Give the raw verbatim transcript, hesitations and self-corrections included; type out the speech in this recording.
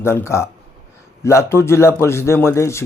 दणका. लातूर जिल्हा परिषदेमध्ये.